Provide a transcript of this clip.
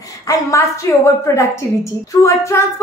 and mastery over productivity through a